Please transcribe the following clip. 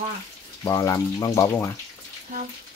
Bò làm băng bột luôn hả? Không.